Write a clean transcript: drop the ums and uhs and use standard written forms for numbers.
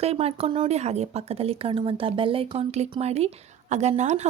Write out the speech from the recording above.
ಮಾಡ್ಕೊಂಡು ನೋಡಿ, ಹಾಗೆ ಪಕ್ಕದಲ್ಲಿ ಕಾಣುವಂಥ bell icon click ಮಾಡಿ. ಆಗ ನಾನು.